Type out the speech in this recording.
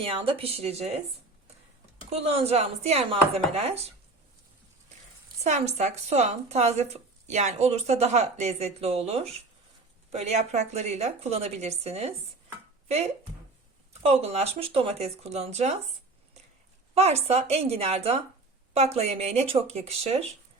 Yağında pişireceğiz. Kullanacağımız diğer malzemeler sarımsak, soğan, taze yani olursa daha lezzetli olur. Böyle yapraklarıyla kullanabilirsiniz. Ve olgunlaşmış domates kullanacağız. Varsa enginar da bakla yemeğine çok yakışır.